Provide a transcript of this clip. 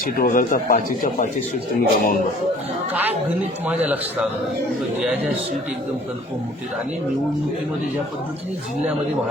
Seat वगळता पाचीच्या पाचही seat तुम्ही गमावून बसला. काय गणित माझ्या लक्षात आलं नाही. ज्या ज्या सीट एकदम कन्फर्म होतील आणि निवडणुकीमध्ये ज्या पद्धतीने जिल्ह्यामध्ये.